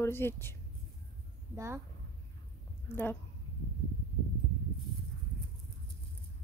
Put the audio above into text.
Urzici. Da? Da.